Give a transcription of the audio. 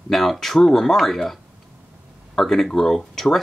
Now, true Ramaria are going to grow